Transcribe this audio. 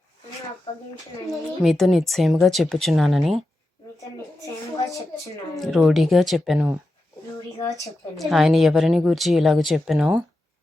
నన్ను అప్పగించునని మీతో నిశ్చయముగా చెప్పుచున్నానని మీతో నిశ్చయముగా చెప్తున్నాను రూఢిగా చెప్పెను. రూఢిగా చెప్పెను. ఆయన ఎవరిని గూర్చి ఇలాగు చెప్పెనో.